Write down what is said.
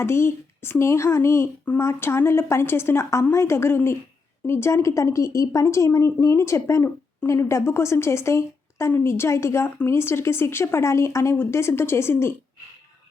అది స్నేహ అని మా ఛానల్లో పనిచేస్తున్న అమ్మాయి దగ్గర ఉంది. నిజానికి తనకి ఈ పని చేయమని నేనే చెప్పాను. నేను డబ్బు కోసం చేస్తే తను నిజాయితీగా మినిస్టర్కి శిక్ష పడాలి అనే ఉద్దేశంతో చేసింది.